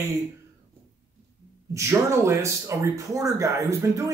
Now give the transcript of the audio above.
A journalist, a reporter guy who's been doing